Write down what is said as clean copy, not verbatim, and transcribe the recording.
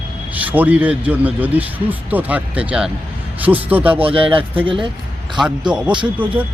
শরীরের জন্য যদি সুস্থ থাকতে চান, সুস্থতা বজায় রাখতে গেলে খাদ্য অবশ্যই প্রয়োজন।